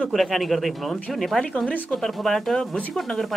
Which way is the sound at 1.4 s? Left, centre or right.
Left.